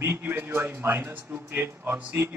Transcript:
B की value आई -2k और सी की।